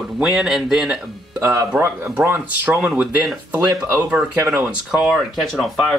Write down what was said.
Would win, and then Braun Strowman would then flip over Kevin Owens' car and catch it on fire.